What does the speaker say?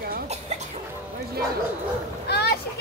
Where's Yellow? She's